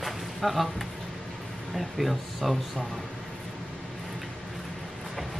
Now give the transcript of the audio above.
Uh-oh. That feels so soft.